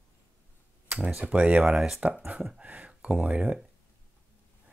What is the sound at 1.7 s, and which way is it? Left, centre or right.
Speech, centre.